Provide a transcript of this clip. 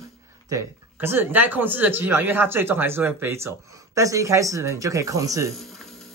对，可是你在控制了几秒，因为它最终还是会飞走。但是一开始呢，你就可以控制。